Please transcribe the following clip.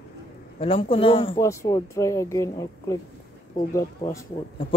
Alam ko na. Wrong password. Try again or click forgot password.